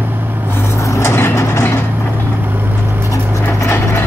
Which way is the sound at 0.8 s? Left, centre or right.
Left.